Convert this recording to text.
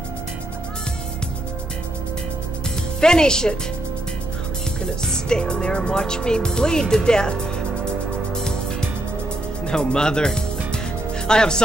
Finish it! Are you gonna stand there and watch me bleed to death? No, Mother. I have